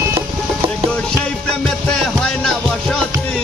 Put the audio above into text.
এগো সেই প্রেমেতে হয় না বসতি।